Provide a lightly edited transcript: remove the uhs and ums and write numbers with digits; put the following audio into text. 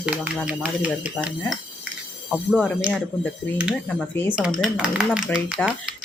சொல்லுவாங்களா, அந்த மாதிரி வருது பாருங்கள். அவ்வளோ அருமையாக இருக்கும் இந்த க்ரீமு. நம்ம ஃபேஸை வந்து நல்லா ப்ரைட்டாக.